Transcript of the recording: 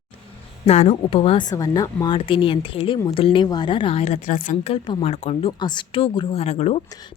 ನಾನು ಉಪವಾಸವನ್ನು ಮಾಡ್ತೀನಿ ಅಂತ ಹೇಳಿ ಮೊದಲನೇ ವಾರ ರಾಯರ ಹತ್ರ ಸಂಕಲ್ಪ ಮಾಡಿಕೊಂಡು ಅಷ್ಟು ಗುರುವಾರಗಳು.